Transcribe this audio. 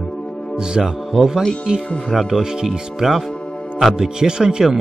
Zachowaj ich w radości i spraw, aby ciesząc się.